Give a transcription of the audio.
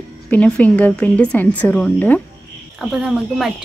പിന്നെ finger print സെൻസറും ഉണ്ട്. അപ്പോൾ നമുക്ക് മറ്റു